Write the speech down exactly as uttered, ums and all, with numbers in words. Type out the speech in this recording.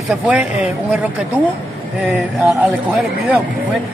Ese fue eh, un error que tuvo eh, al escoger el video, porque fue.